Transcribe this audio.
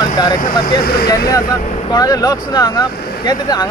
Direction ते सुद्दां गेल्लें आसा, कोणाचें लक्ष ना हांगा. तें हांगा.